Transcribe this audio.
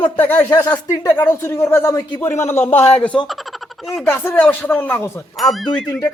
মোর টাকায় শেষ। আজ তিনটে কাঁঠাল চুরি করবে যে আমি কি পরিমাণে লম্বা হয়ে গেছো। এই গাছের ব্যবসা তেমন না করছে। আর দুই তিনটে।